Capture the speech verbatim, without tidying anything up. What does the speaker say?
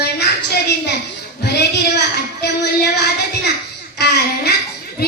ಸುವರ್ಣಾಕ್ಷರದಿಂದ ಬರೆದಿರುವ ಅತ್ಯಮೂಲ್ಯವಾದ ದಿನ. ಕಾರಣ.